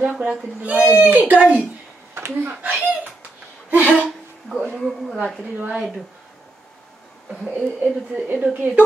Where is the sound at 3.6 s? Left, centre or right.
Right.